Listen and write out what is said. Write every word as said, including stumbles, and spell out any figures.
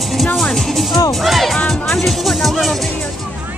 No one. Oh, um, I'm just putting a little video.